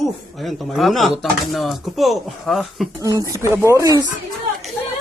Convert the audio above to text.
Ayan, tumayo na. Putang ina. Ko po. Ha? Si Kuya Boris.